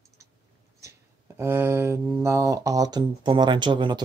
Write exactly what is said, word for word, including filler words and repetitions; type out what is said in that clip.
No a ten pomarańczowy, no to